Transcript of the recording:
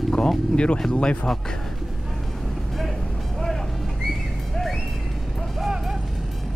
هكا ندير واحد ال life hack.